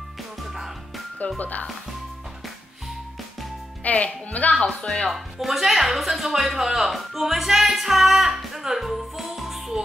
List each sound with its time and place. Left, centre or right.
0.5 s music: centre
1.4 s speech: left
3.9 s speech: left
4.6 s speech: centre
5.1 s speech: centre